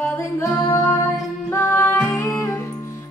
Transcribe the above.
Falling on my ear.